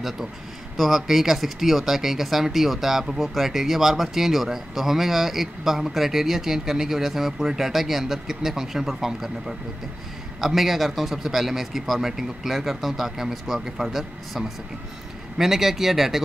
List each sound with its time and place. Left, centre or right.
0.7 s speech: centre